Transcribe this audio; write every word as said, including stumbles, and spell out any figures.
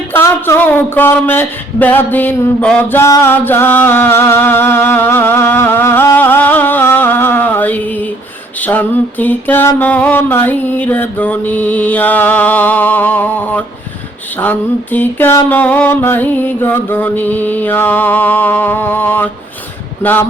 কাজ কর্মে বেদিন বোঝা যায়। শান্তি কেন নাই রে দুনিয়া, শান্তি কেন নাই গো দুনিয়া? নাম।